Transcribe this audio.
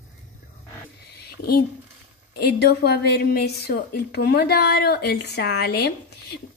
E dopo aver messo il pomodoro e il sale,